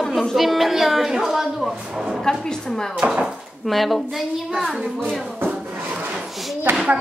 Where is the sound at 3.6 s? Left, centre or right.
Centre.